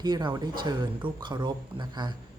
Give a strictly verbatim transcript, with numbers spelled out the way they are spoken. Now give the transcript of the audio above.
ที่เราได้เชิญรูปเคารพนะคะ